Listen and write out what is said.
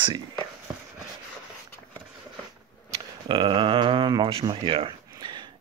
Mach ich mal hier.